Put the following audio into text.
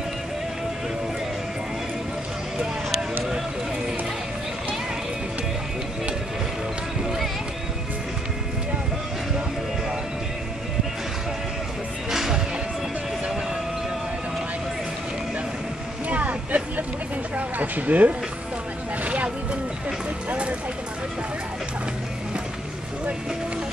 The trails are wide and relatively good for trail speed. Not real rocky. Well, see, that's what Anna said. She goes, I went on a trail ride on Midas and she done. Yeah, because we've been trail riding. What you did? It's so much better. Yeah, I let her take him on a trail ride a couple weeks ago.